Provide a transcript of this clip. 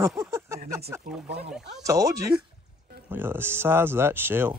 Man, that's a cool ball. Told you. Look at the size of that shell.